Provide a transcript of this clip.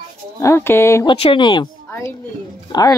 Okay, what's your name? Arlene.